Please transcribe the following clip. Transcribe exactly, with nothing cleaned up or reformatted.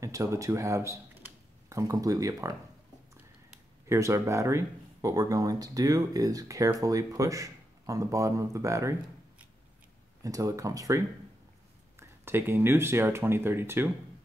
until the two halves come completely apart. Here's our battery. What we're going to do is carefully push on the bottom of the battery until it comes free. Take a new C R twenty thirty-two.